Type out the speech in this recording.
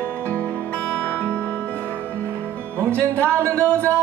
梦见他们都在。